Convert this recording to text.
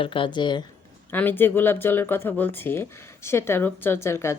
কাজে। আমি যে গোলাপ জলের কথা বলছি সেটা রূপচর্চার কাজে।